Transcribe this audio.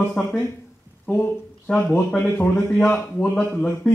करते तो शायद बहुत पहले छोड़ देते या वो लत लगती।